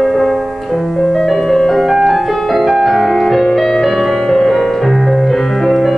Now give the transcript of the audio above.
(no speech)